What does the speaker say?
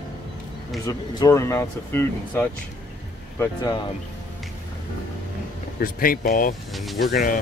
There's exorbitant amounts of food and such, but there's paintball, and we're gonna